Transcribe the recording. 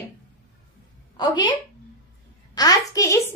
okay, आज के इस